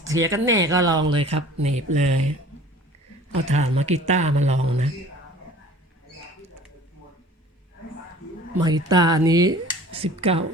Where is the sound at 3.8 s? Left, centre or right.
Right.